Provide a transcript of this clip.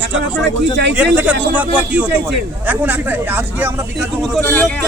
এর থেকে দুর্ভাগ্য আর কি হতে পারে? এখন একটা আজকে আমরা বিকাশ ভবন।